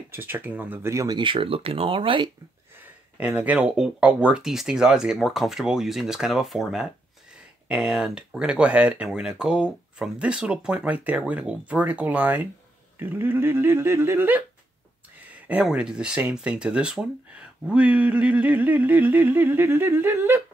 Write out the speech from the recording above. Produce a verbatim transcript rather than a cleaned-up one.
Just checking on the video, making sure it's looking all right. And again, I'll, I'll work these things out as I get more comfortable using this kind of a format. And we're gonna go ahead and we're gonna go from this little point right there. We're gonna go vertical line. And we're gonna do the same thing to this one.